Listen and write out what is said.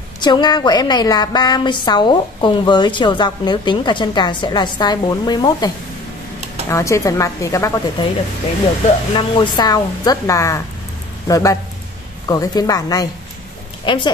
Chiều ngang của em này là 36, cùng với chiều dọc nếu tính cả chân càng sẽ là size 41 này. Đó, trên phần mặt thì các bác có thể thấy được cái biểu tượng 5 ngôi sao rất là nổi bật của cái phiên bản này. Em sẽ